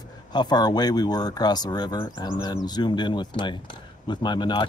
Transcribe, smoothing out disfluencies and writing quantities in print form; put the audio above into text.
how far away we were across the river, and then zoomed in with my monocular.